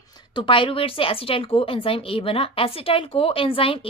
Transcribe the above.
तो पायरुवेट से acetyl coenzyme A बना। Acetyl coenzyme.